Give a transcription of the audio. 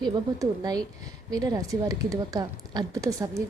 ఇవ్వబోతూ ఉన్నాయి. మీనరాశి వారికి ఇది ఒక అద్భుత సమయం.